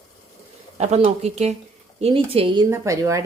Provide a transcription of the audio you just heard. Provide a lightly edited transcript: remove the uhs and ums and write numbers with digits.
അപ്പം നോക്കിക്കേ, ഇനി ചെയ്യുന്ന പരിപാടി.